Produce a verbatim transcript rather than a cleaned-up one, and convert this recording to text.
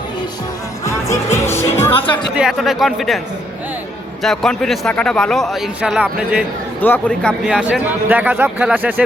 আচ্ছা, এতটাই কনফিডেন্স, যা কনফিডেন্স থাকাটা ভালো। ইনশাল্লাহ আপনি যে দোয়া করি কাপ নিয়ে আসেন। দেখা যাক খেলা শেষে।